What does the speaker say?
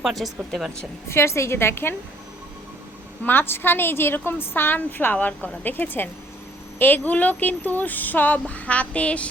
Purchase করতে পারছেন। Fierce, এই যে দেখেন মাঝখানে এই যে এরকম সানফ্লাওয়ার করা, দেখেছেন? এগুলো কিন্তু সব হাতে।